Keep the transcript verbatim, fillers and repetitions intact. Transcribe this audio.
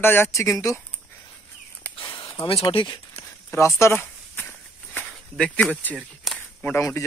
যাচ্ছি, কিন্তু আমি সঠিক রাস্তাটা দেখতে পাচ্ছি আর কি মোটামুটি।